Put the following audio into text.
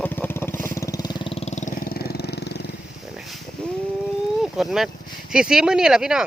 คนมาสีมื้อนี้ล่ะพี่น้อง